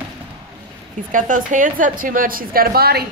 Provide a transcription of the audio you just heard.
He's got those hands up too much. He's got a body.